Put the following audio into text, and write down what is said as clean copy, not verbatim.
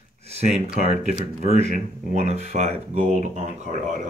Same card, different version, 1 of 5 gold on-card auto.